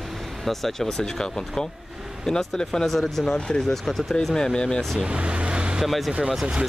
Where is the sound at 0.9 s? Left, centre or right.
Centre.